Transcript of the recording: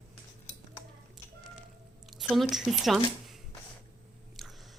Sonuç hüsran.